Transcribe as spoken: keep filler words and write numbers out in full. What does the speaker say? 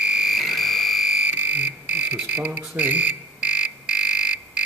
Got some sparks in.